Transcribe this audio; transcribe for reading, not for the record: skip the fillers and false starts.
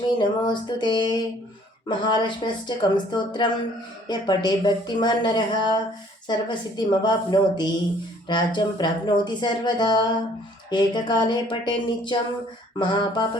నమోస్తుతే. మహాలక్ష్మ్యష్టకం స్తోత్రం యః పఠే భక్తిమాన్ నరః సర్వసిద్ధిమవాప్నోతి రాజ్యం ప్రాప్నోతి సర్వదా. ఏకకాలే పఠే నిత్యం మహాపాప.